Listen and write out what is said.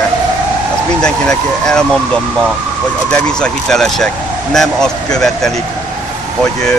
Azt mindenkinek elmondom ma, hogy a devizahitelesek nem azt követelik, hogy